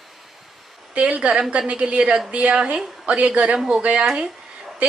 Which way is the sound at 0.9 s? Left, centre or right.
Right.